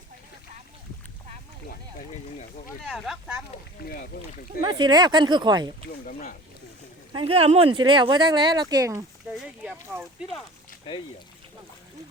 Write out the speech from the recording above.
ไปเฮ็ดยังไงก็เฮ็ด แล้วรักสาม เนื้อก็เฮ็ดตั้งแต่ มาสิแล้วกันคือข่อย ลงดำนา มันคืออามุ่นสิแล้วบ่จักแล้วเราเก่ง เดี๋ยวจะเหยียบเขาติล่ะ ใช้เหยียบ